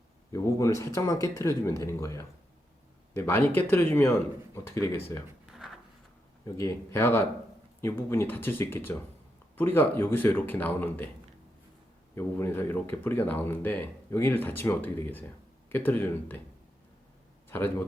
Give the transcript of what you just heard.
이 부분을 살짝만 깨트려 주면 되는 거예요. 근데 많이 깨트려 주면 어떻게 되겠어요? 여기 배아가 이 부분이 다칠 수 있겠죠. 뿌리가 여기서 이렇게 나오는데, 이 부분에서 이렇게 뿌리가 나오는데 여기를 다치면 어떻게 되겠어요? 깨트려 주는데 자라지 못.